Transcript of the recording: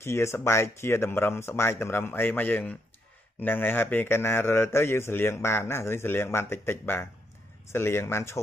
ជាស្បែកជាតម្រឹមស្បែកតម្រឹមអីមកយើងហ្នឹងហើយ។ ហើយពេលកាលណារិលទៅយើងសលៀងបានណា នេះសលៀងបានតិចតិចបាទ សលៀងបានឈ។